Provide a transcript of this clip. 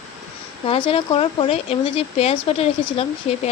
নাড়াচাড়া করার পরে এর মধ্যে যে পেঁয়াজ বাটা রেখেছিলাম সেই পেঁয়াজ।